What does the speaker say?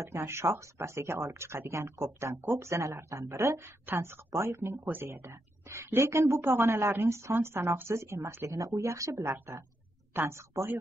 Shoh supasiga olib chiqadigan ko'pdan ko'p zinalardan biri Tansiqboyevning o'zi edi. Lekin bu pog'onalarning son sanoqsiz emasligini u yaxshi bilardi. Tansiqboyev.